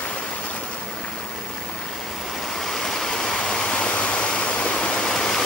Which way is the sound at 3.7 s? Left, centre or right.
Left.